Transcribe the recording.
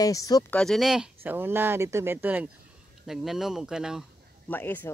Soup ka dyan eh. Sa una dito medyo nagnanom og kanang mais.